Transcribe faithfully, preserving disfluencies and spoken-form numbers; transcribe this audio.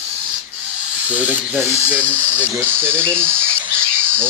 Şöyle güzelliklerini size gösterelim.